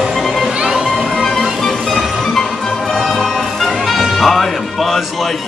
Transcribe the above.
I am Buzz Lightyear.